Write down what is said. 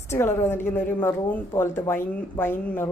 Next colour വന്നിരിക്കുന്ന ഒരു maroon പോലത്തെ വൈൻ.